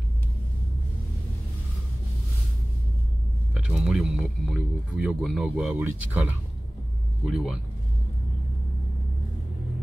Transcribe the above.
Kati omuli muli buvuyo gwonna ogwa buli kikala guli wano.